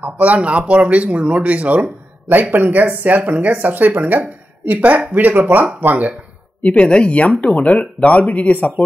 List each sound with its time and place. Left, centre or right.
0.2 s speech: centre
6.6 s speech: centre